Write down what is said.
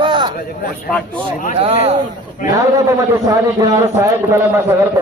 నాలుగో బహుమతి సాధించినారు సాయబ్ కలాం గారు.